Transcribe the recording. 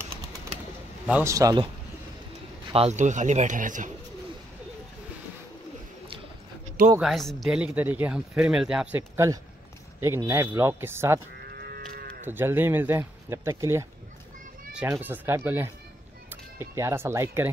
भागो सालो, फालतू के खाली बैठे रहते हो। तो गाइस डेली के तरीके हम फिर मिलते हैं आपसे कल एक नए व्लॉग के साथ। तो जल्दी ही मिलते हैं, जब तक के लिए चैनल को सब्सक्राइब कर लें, एक प्यारा सा लाइक करें।